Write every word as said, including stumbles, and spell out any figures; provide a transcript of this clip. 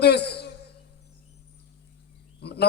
This.